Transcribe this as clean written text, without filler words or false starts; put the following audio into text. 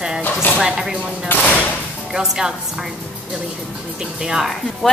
To just let everyone know that Girl Scouts aren't really who we think they are.